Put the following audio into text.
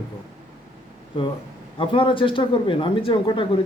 তো আপনারা চেষ্টা করবেন আমি যে অঙ্কটা করে।